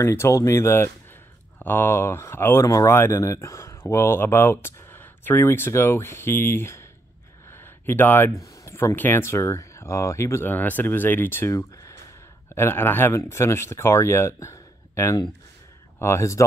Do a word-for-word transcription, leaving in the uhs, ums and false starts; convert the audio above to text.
And he told me that uh, I owed him a ride in it. Well, about three weeks ago, he he died from cancer. Uh, he was, and I said he was eighty-two, and, and I haven't finished the car yet. And uh, his daughter.